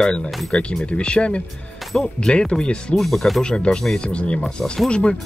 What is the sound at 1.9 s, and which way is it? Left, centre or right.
Speech, centre.